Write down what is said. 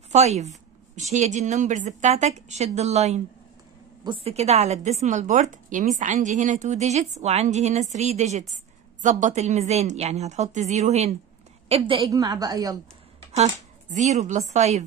5. مش هي دي ال numbers بتاعتك؟ شد ال line، بص كده على ال decimal part يا ميس، عندي هنا 2 digits وعندي هنا 3 digits. ظبط الميزان، يعني هتحط 0 هنا. ابدأ اجمع بقى، يلا ها، 0 plus 5.